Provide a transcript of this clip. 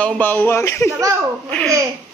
Daun bawang. Tak tahu. Okey.